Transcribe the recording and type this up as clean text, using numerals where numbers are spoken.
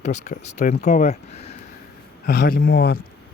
Стоянкове гальмо.